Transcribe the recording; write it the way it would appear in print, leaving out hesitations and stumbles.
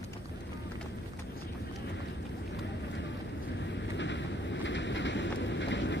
(no speech)